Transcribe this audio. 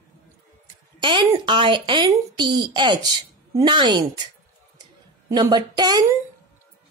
Ninth, ninth. Number 10.